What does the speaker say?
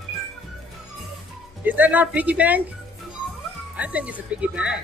Is that not piggy bank? No. I think it's a piggy bank.